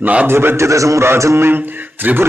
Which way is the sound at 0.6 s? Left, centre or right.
Right.